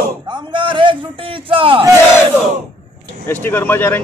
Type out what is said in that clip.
कामगार एकजुटीचा. ST कर्मचाऱ्यांची.